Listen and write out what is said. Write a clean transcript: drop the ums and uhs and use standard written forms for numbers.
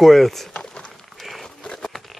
Quiet.